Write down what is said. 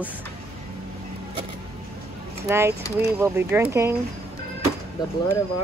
Tonight we will be drinking the blood of our